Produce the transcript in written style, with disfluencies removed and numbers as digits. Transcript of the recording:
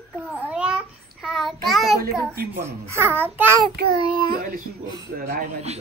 तपाईँले पनि टिम बनाउनु। अहिले सुबोध रायमाझी।